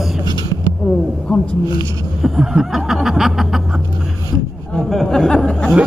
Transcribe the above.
Oh, contumely.